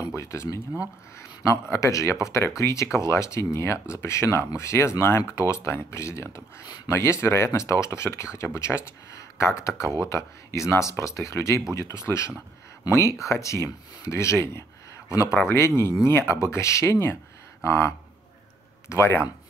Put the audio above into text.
Будет изменено. Но, опять же, я повторяю, критика власти не запрещена. Мы все знаем, кто станет президентом. Но есть вероятность того, что все-таки хотя бы часть как-то кого-то из нас, простых людей, будет услышана. Мы хотим движения в направлении не обогащения дворян.